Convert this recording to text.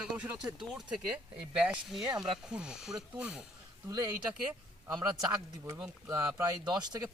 সেটা হচ্ছে দূর থেকে এই ব্যাস নিয়ে আমরা খুঁড়বো, খুঁড়ে তুলবো, তুলে এইটাকে আমরা জাগ দিব এবং প্রায় 10 থেকে